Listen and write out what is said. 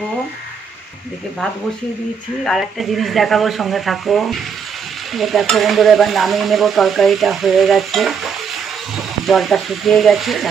দেখে ভাত বসিয়ে দিয়েছি। আর একটা জিনিস দেখাবো, সঙ্গে থাকো। দেখো বন্ধুরা, এবার নামিয়ে নেবো। তরকারিটা হয়ে গেছে, জলটা শুকিয়ে গেছে।